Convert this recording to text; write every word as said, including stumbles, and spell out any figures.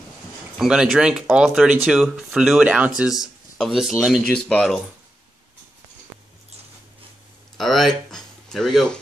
I'm gonna drink all thirty-two fluid ounces of this lemon juice bottle. All right, here we go.